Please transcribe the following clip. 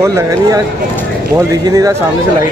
Ball लगा नहीं आज, बॉल दिख ही नहीं रहा सामने से लाइट।